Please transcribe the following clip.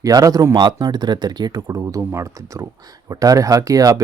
ಯಾರಾದರೂ ಮಾತನಾಡಿದರೆ ತಿರುಗೇಟು ಕೊಡುವುದು ಮಾಡುತ್ತಿದ್ದರು. ಒಟ್ಟಾರೆ ಆಕೆಯ.